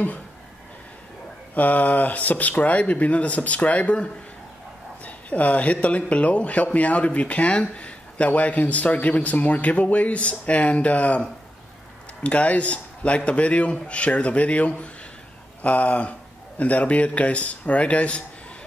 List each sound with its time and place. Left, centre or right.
1.5 s speech: left